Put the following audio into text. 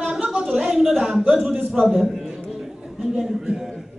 I'm not going to let him know that I'm going through this problem. And then.